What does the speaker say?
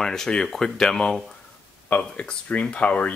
I wanted to show you a quick demo of XtremepowerUS.